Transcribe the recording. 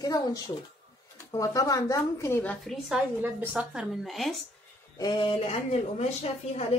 كده ونشوف. هو طبعا ده ممكن يبقى free size، يلبس أكتر من مقاس، لأن القماشه فيها.